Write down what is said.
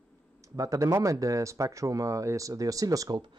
But at the moment the spectrum is the oscilloscope.